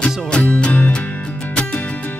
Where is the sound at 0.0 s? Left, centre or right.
Left.